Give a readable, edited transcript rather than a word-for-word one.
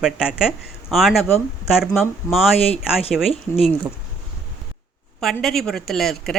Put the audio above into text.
வழிபட்டாக்க ஆணவம், கர்மம், மாயை ஆகியவை நீங்கும். பண்டரிபுரத்தில் இருக்கிற